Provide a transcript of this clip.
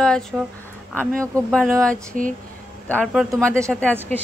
আছো, আমিও খুব ভালো আছি। তারপর তোমাদের সাথে আজকে।